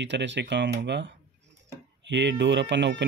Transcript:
तरह से काम होगा। ये डोर अपन ओपन।